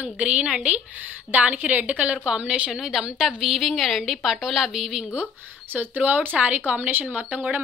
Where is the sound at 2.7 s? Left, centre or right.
Centre.